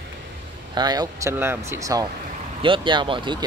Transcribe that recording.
Hai ốc chân lam xịn sò, nhớt nhau mọi thứ.